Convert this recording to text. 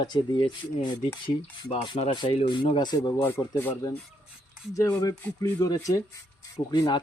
গাছে দিচ্ছি, বা আপনারা চাইলে অন্য গাছে ব্যবহার করতে পারবেন। যেভাবে কুকড়ি ধরেছে, কুকড়ি না।